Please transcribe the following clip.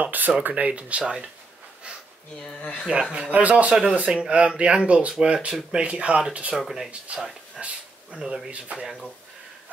Not to throw a grenade inside. Yeah. Yeah. There was also another thing, the angles were to make it harder to throw grenades inside. That's another reason for the angle.